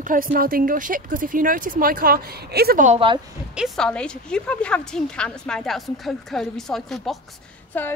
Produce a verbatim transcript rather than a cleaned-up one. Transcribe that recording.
Close in our dealership, because if you notice, my car is a Volvo, is solid. You probably have a tin can that's made out of some Coca-Cola recycled box. So.